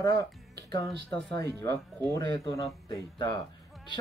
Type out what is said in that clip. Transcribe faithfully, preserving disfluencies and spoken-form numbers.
ら帰還した際には恒例となっていた。記者